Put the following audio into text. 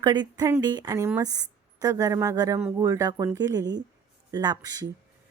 कडीत थंडी आणि मस्त गरमागरम गूळ टाकून केलेली लापशी.